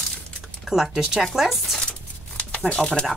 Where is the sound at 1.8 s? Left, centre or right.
Left.